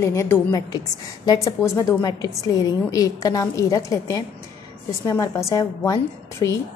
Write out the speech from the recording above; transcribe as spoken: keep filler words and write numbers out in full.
लेने हैं दो matrix. Let suppose मैं दो मैट्रिक्स ले रही हूँ, एक का नाम ए रख लेते हैं जिसमें हमारे पास है वन थ्री।